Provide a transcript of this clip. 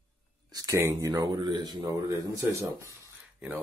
It's King. You know what it is. You know what it is. Let me tell you something. You know,